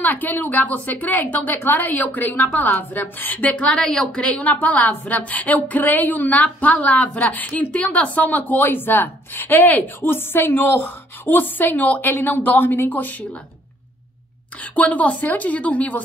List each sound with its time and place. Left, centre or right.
0.0 s a woman's voice: left
14.6 s a woman's voice: left